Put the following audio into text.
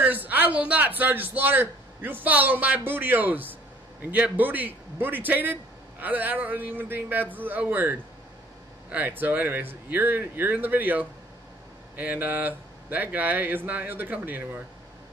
I will not, Sergeant Slaughter. You follow my bootios and get booty tainted? I don't even think that's a word. All right, so anyways, you're in the video, and that guy is not in the company anymore.